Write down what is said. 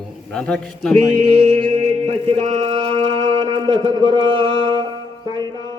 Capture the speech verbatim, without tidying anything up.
Radhakrishna Shri Sachchidananda Sadguru Sainath.